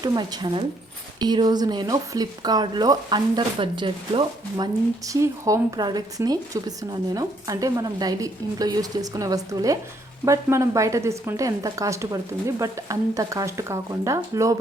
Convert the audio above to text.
To my channel. ఈరోజు నేను ఫ్లిప్కార్ట్లో అండర్ బడ్జెట్లో మంచి హోమ్ ప్రోడక్ట్స్ని చూపిస్తున్నాను నేను. అంటే మనం డైలీ ఇంట్లో యూస్ చేసుకునే వస్తువులే, బట్ మనం బయట తీసుకుంటే ఎంత కాస్ట్ పడుతుంది, బట్ అంత కాస్ట్ కాకుండా లో.